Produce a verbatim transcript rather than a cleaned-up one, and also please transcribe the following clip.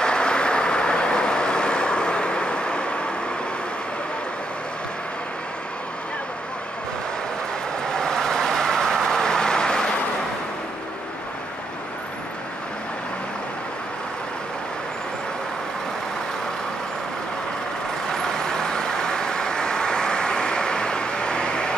(no speech)